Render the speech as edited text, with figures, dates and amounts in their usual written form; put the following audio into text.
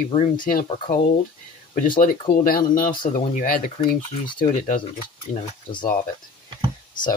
Room temp or cold, but just let it cool down enough so that when you add the cream cheese to it, it doesn't just, you know, dissolve it. So.